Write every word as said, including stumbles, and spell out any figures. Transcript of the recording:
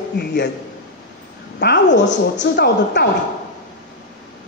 语言，把我所知道的道理。